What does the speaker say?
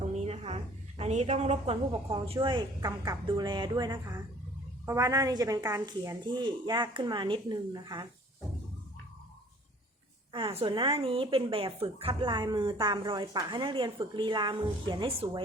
ตรงนี้นะคะ อันนี้ต้องรบกวนผู้ปกครองช่วยกำกับดูแลด้วยนะคะ เพราะว่าหน้านี้จะเป็นการเขียนที่ยากขึ้นมานิดนึงนะคะ ส่วนหน้านี้เป็นแบบฝึกคัดลายมือตามรอยปะให้นักเรียนฝึกลีลามือเขียนให้สวย